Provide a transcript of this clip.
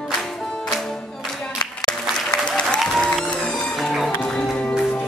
Obrigada.